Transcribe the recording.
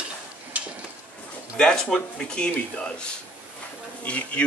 That's what Mekimi does. You